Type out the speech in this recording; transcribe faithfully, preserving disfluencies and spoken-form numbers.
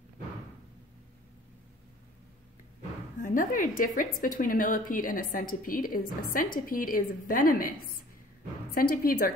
Another difference between a millipede and a centipede is a centipede is venomous. Centipedes are